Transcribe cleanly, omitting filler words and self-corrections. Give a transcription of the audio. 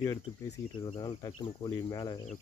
எடுத்து பேசிக்கிட்டு இருக்கிறதுனால டக்குன்னு கோழி மேலே.